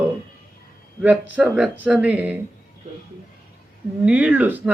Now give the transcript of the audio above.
వెచ్చ వెచ్చని నీళ్లు.